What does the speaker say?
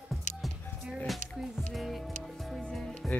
Here, squeeze it, squeeze it.